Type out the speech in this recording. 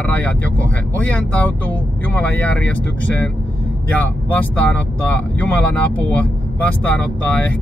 Rajat, joko he ojentautuu Jumalan järjestykseen ja vastaanottaa Jumalan apua, vastaanottaa ehkä.